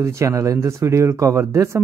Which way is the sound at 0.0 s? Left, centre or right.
Right.